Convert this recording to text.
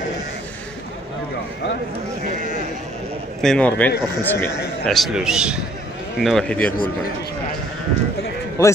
42 و500 عشلوش النواحي ديال بولمان. الله.